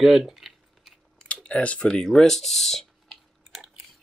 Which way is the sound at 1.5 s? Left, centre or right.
Centre.